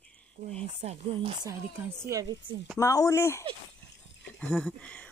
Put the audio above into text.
Go inside, go inside. You can see everything. Mauli.